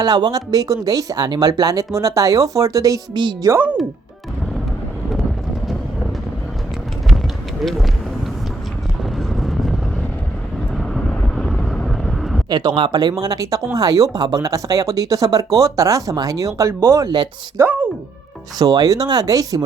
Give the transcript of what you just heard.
Kalawang at bacon guys, Animal Planet muna tayo for today's video. Ito nga pala yung mga nakita kong hayop habang nakasakay ako dito sa barko. Tara, samahan niyo yung kalbo. Let's go! So ayun na nga guys,